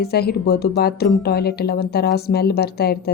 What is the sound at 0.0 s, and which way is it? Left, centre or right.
Speech, left.